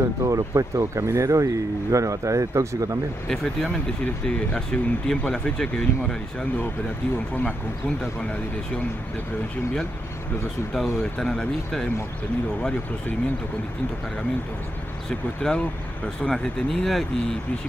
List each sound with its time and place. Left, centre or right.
0.2 s speech: right
4.0 s speech: centre
10.7 s speech: centre
15.0 s speech: centre